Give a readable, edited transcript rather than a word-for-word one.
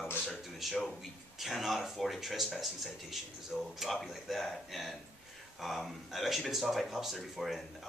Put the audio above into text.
When I started doing the show, we cannot afford a trespassing citation because they'll drop you like that. And I've actually been stopped by cops there before, and I